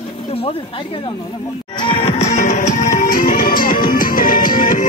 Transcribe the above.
त्यो म चाहिँ साइड कहाँ जानु होला।